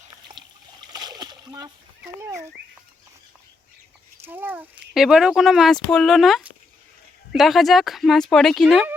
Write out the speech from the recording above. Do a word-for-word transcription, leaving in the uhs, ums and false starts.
এবারও কোনো মাছ পড়লো না, দেখা যাক মাছ পড়ে কিনা।